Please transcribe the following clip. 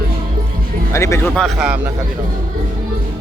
อันนี้เป็นชุดผ้าคามนะครับพี่น้อง